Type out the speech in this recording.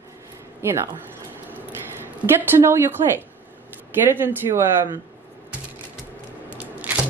You know, get to know your clay. Get it into